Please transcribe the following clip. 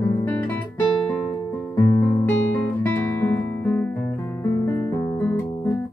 (no speech)